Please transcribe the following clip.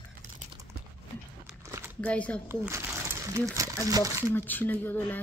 Guys आपको gift unboxing अच्छी लगी हो तो लाइक।